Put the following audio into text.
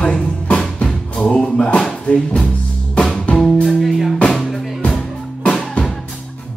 Hold my place.